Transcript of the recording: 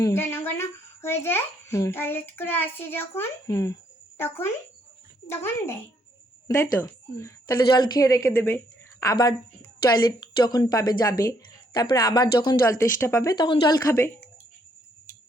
জনগণ হয়ে যায়, টয়লেট করে আসি যখন, তখন তখন দেয়। তাই তো? তাহলে জল খেয়ে রেখে দেবে, আবার টয়লেট যখন পাবে যাবে, তারপরে আবার যখন জল তেষ্টা পাবে তখন জল খাবে।